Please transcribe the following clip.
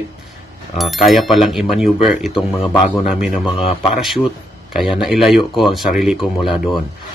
Kaya palang i-maneuver itong mga bago namin ng mga parachute. Kaya nailayo ko ang sarili ko mula doon.